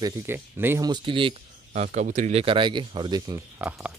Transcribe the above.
ठीक है, नहीं हम उसके लिए एक कबूतरी लेकर आएंगे और देखेंगे। हाँ हाँ।